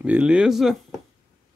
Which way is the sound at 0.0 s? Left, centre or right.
Centre.